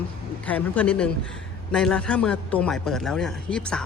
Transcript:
แทนเพื่อนๆนิดนึง ในละถ้าเมื่อตัวใหม่เปิดแล้วเนี่ย